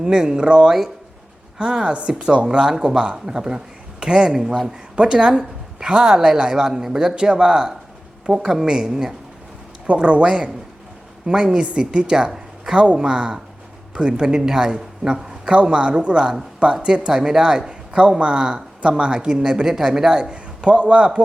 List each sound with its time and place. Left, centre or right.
0.0 s speech: centre
4.3 s speech: centre
9.8 s speech: right
11.3 s speech: centre
11.5 s a woman's voice: right